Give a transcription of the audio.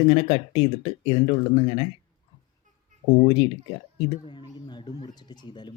ഇങ്ങനെ കട്ട് ചെയ്തിട്ട് ഇതിന്റെ ഉള്ളിൽ നിന്ന് ഇങ്ങനെ കോരിയെടുക്കുക. ഇത് വേണമെങ്കിൽ നടു മുറിച്ചിട്ട് ചെയ്താലും.